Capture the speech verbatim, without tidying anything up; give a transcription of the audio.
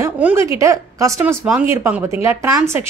உங்ககிட்ட கஸ்டமர்ஸ் வாங்கியிருப்பாங்க பார்த்தீங்களா, டிரான்சாக்ஷன்.